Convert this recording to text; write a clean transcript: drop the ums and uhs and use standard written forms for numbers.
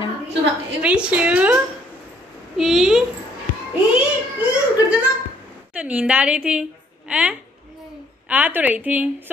रिशु कर देना। तो नींद आ रही थी, हैं? आ तो रही थी।